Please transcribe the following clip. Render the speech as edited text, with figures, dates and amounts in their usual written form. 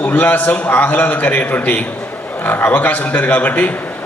ఉల్లాసం, ఆహ్లాదం కలిగేటువంటి అవకాశం ఉంటుంది. కాబట్టి.